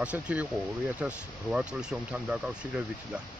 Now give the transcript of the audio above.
ასეთი იყო 2008 წლის ომთან დაკავშირებით და.